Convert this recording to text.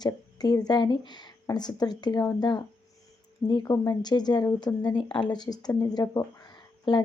తీరుతాయని మనసు తృప్తిగా ఉందా? నీకు మంచి జరుగుతుందని ఆలోచిస్తూ నిద్రపో. అలాగే.